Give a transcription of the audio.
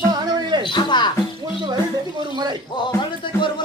ஆனவர்களே, உங்களுக்கு வருடத்துக்கு ஒரு முறை. வருடத்துக்கு ஒரு முறை.